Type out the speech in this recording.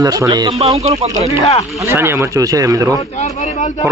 1501 સાનિયા મરચું છે મિત્રો.